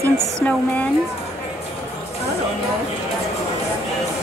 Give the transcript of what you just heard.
Snowman. I don't know.